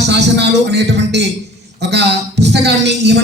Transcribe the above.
శాసనాలు అనేటువంటి ఒక పుస్తకాన్ని ఈ.